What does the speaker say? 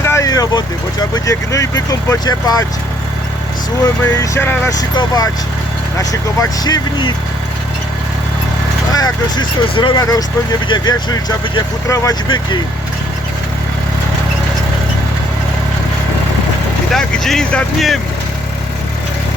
Dalij roboty, bo trzeba bydzie gnōj bykōm pociepać, słōmy i siana naszykować, naszykować siewnik. A jak to wszystko zrobiã, to już pewnie bydzie wieczōr i trzeba bydzie futrować byki. I tak dziyń za dniym.